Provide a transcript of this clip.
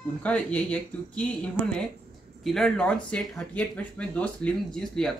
उनका यही है क्योंकि इन्होंने killer launch से 38 वेस्ट में दो स्लिम जीन्स लिया।